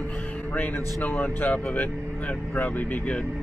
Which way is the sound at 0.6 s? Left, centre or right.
Left.